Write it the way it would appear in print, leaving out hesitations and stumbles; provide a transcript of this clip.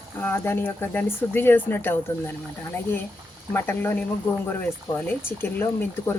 దాన్ని శుద్ధి చేసినట్టు అవుతుంది అనమాట. అలాగే మటన్లోనేమో గోంగూర వేసుకోవాలి, చికెన్లో మెంతికూర.